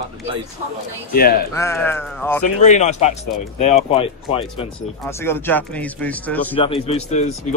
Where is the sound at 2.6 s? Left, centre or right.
Centre.